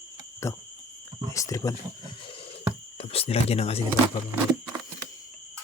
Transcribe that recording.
Ito, stripan. Tapos nilagyan ng asin ni Papa, mga bay.